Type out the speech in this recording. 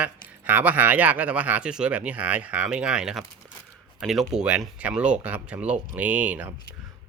หาว่าหายากแล้วแต่ว่าหาสวยๆแบบนี้หาไม่ง่ายนะครับ อันนี้หลวงปู่แหวนแชมป์โลกนะครับแชมป์โลกนี่นะครับ